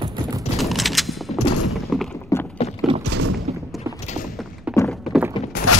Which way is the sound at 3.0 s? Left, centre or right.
Right.